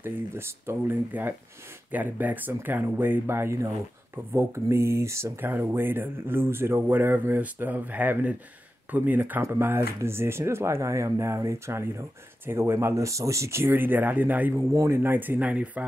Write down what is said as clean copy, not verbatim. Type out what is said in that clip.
They either stolen, got it back some kind of way by, you know, provoking me some kind of way to lose it or whatever and stuff, having it put me in a compromised position, just like I am now. They trying to, you know, take away my little Social Security that I did not even want in 1995.